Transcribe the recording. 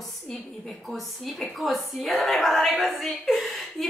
I peccossi, io dovrei parlare così, i